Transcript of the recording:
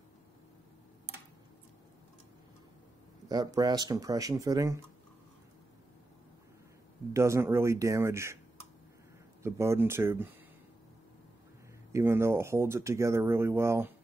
That brass compression fitting doesn't really damage the Bowden tube, even though it holds it together really well.